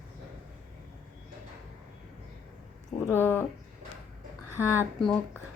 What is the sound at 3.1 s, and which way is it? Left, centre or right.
Speech, centre.